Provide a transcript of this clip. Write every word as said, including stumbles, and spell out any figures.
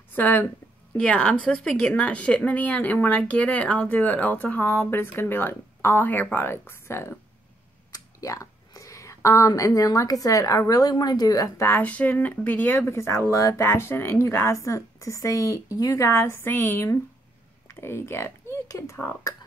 So, yeah, I'm supposed to be getting that shipment in, and when I get it, I'll do it Ulta haul, but it's going to be like all hair products, so, yeah. Um, and then, like I said, I really want to do a fashion video because I love fashion, and you guys to see, you guys seem, there you go, you can talk.